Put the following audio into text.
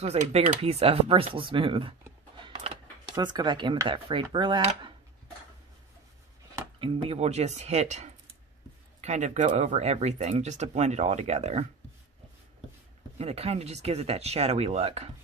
Was a bigger piece of Bristol Smooth. So let's go back in with that frayed burlap. And we will just hit, kind of go over everything just to blend it all together. And it kind of just gives it that shadowy look.